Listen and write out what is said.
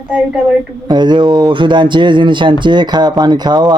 এই যে ওষুধ আনছি, জিনিস আনছি, পানি খাও।